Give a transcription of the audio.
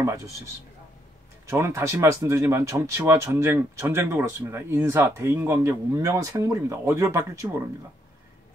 맞을 수 있습니다. 저는 다시 말씀드리지만 정치와 전쟁, 전쟁도 그렇습니다. 인사, 대인관계, 운명은 생물입니다. 어디로 바뀔지 모릅니다.